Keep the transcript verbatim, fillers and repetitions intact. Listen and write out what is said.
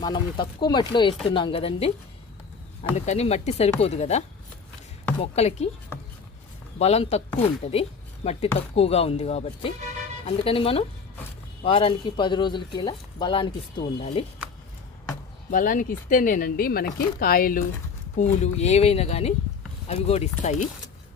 మనం తక్కువ మట్టిలో వేస్తున్నాం కదండి, అందుకని మట్టి సరిపోదు కదా మొక్కలకి, బలం తక్కువ ఉంటుంది, మట్టి తక్కువగా ఉంది కాబట్టి. అందుకని మనం వారానికి పది రోజులకి ఇలా బలానికి ఇస్తూ ఉండాలి. బలానికి ఇస్తేనేనండి మనకి కాయలు పూలు ఏవైనా కానీ అవి కూడా ఇస్తాయి.